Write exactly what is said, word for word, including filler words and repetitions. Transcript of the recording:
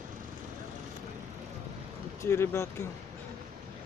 Круті ребятки.